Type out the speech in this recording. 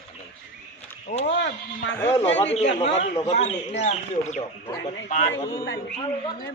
অ, মাজত।